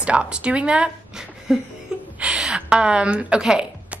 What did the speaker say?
Stopped doing that. Okay.